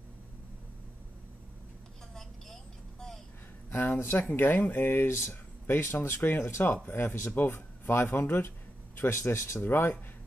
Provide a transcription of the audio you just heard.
And the second game is based on the screen at the top. If it's above 500, twist this to the right.